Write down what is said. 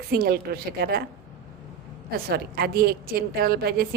Single crochet करा, sorry, आधी एक चेन करायला पाहिजे.